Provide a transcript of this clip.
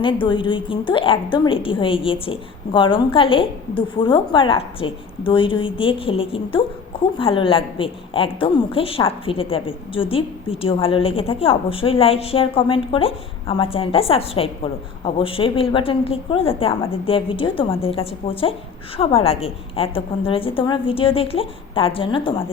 দই রুই কিন্তু একদম রেডি হয়ে গিয়েছে। গরমকালে দুপুর হোক বা রাত্রে দই রুই দিয়ে খেলে কিন্তু খুব ভালো লাগবে, একদম মুখে স্বাদ ফিরে যাবে। যদি ভিডিও ভালো লেগে থাকে অবশ্যই like, share, comment করে আমার চ্যানেলটা সাবস্ক্রাইব করো। অবশ্যই bell button click করো যাতে আমাদের দেওয়া ভিডিও তোমাদের কাছে পৌঁছায় সবার আগে। এতক্ষণ ধরে যে তোমরা ভিডিও দেখলে তার জন্য তোমাদের।